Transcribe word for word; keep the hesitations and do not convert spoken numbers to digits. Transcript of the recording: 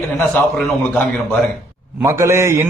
என்ன சாப்பிடுறேன்னு உங்களுக்கு காமிக்கிறேன் பாருங்க மக்களே.